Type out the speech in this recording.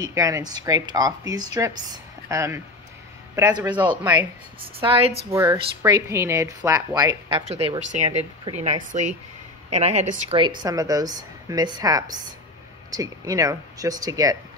Heat gun and scraped off these strips. But as a result, my sides were spray painted flat white after they were sanded pretty nicely. And I had to scrape some of those mishaps to, you know, just to get